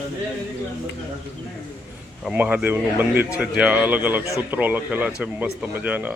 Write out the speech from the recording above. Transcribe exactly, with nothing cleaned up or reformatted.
આ મહાદેવનું મંદિર છે, જ્યાં અલગ અલગ સૂત્રો લખેલા છે મસ્ત મજાના.